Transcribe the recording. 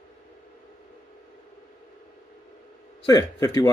So yeah, 50 watt.